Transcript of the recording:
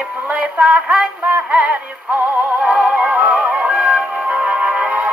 Place I hang my hat is home.